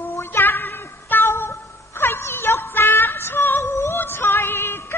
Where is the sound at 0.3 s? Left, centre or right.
Left.